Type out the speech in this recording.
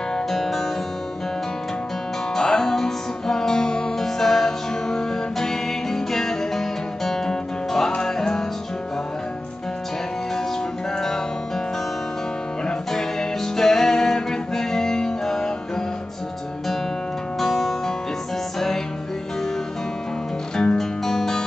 I don't suppose that you would really get it if I asked you back 10 years from now, when I finished everything I've got to do. It's the same for you.